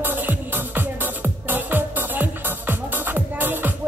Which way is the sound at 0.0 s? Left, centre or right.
Right.